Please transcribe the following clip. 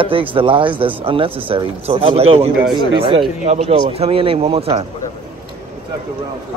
Ethics, the lies, that's unnecessary. Talk to me like a Have a good one, guys. human being, all right? Be safe. Have a good one. Tell me your name one more time. Detective Roundtree.